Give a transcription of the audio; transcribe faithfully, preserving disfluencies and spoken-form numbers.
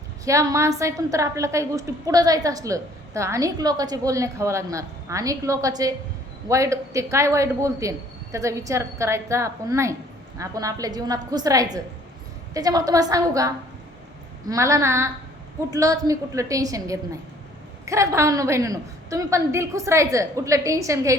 ह्या माणसातून तर आपल्याला काही गोष्टी पुढं जायचं असलं तर अनेक लोकाचे बोलणे खावं लागणार, अनेक लोकाचे वाईट, ते काय वाईट बोलते त्याचा विचार करायचा आपण नाही. आपण आपल्या जीवनात खुश राहायचं. त्याच्यामुळे तुम्हाला सांगू का, मला ना कुठलंच मी कुठलं टेन्शन घेत नाही. खरंच भावांनो बहिणींनो, तुम्ही पण दिल खुश राहायचं, कुठलं टेन्शन घ्यायचं.